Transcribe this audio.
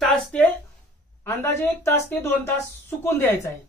अंदाजे 1 तास ते 2 तास सुकून द्यायचा आहे.